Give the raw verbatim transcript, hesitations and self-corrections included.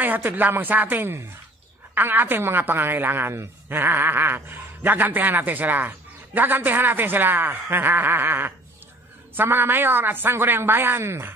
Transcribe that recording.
Ay hatid lamang sa atin ang ating mga pangangailangan. Gagantihan natin sila. Gagantihan natin sila. Sa mga mayor at sangguniang bayan.